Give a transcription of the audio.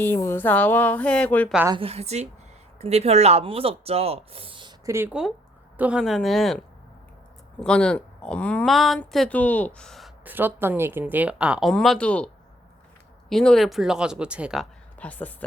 무서워 해골바가지. 근데 별로 안 무섭죠. 그리고 또 하나는 이거는 엄마한테도 들었던 얘긴데요. 아, 엄마도 이 노래를 불러가지고 제가 봤었어요.